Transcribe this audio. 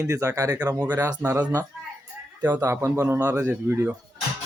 मेहंदीचा कार्यक्रम वगैरे असणारच ना, तेव्हा तर आपण बनवणारच आहेत व्हिडिओ.